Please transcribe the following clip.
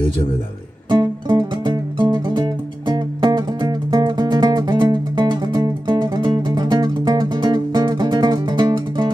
Jedziemy dalej.